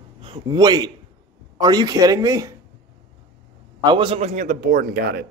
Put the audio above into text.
Wait, are you kidding me? I wasn't looking at the board and got it.